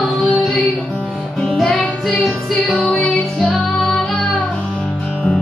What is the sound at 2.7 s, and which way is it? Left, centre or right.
Music, left.